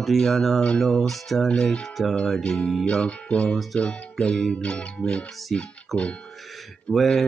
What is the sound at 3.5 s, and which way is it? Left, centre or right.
Speech, centre.